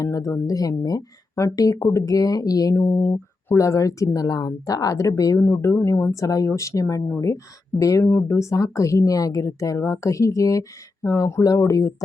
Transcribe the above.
ಅನ್ನೋದೊಂದು ಹೆಮ್ಮೆ. ಟೀಕ್ ವುಡ್ಗೆ ಏನೂ ಹುಳಗಳು ತಿನ್ನಲ್ಲ ಅಂತ. ಆದರೆ ಬೇವಿನ ವುಡ್ಡು ನೀವು ಒಂದು ಸಲ ಯೋಚನೆ ಮಾಡಿ ನೋಡಿ, ಬೇವಿನ ವುಡ್ಡು ಸಹ ಕಹಿನೇ ಆಗಿರುತ್ತೆ ಅಲ್ವಾ? ಕಹಿಗೆ ಹುಳ ಹೊಡೆಯುತ್ತಾ?